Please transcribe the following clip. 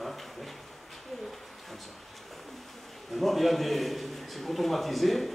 Comme ça. Maintenant, il y a des. C'est automatisé.